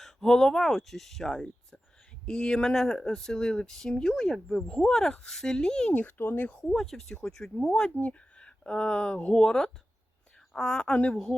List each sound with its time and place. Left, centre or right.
0.0 s speech: centre
5.9 s speech: left
6.6 s speech: centre